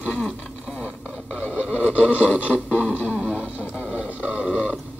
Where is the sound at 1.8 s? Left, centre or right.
Left.